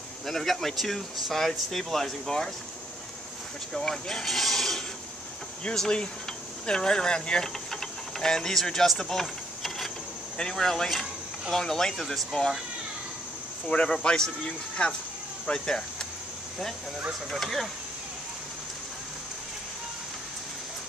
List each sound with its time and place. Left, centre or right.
0.3 s speech: centre
3.7 s speech: centre
5.8 s speech: centre
13.8 s speech: centre
17.3 s speech: centre